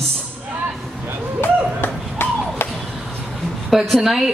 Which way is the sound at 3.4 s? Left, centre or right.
Centre.